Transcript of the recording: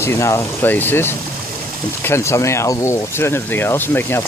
In our places and contaminating our water and everything else, making our